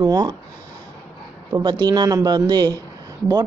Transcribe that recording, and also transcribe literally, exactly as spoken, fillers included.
இப்போ பார்த்தீங்கன்னா நம்ம வந்து போட்.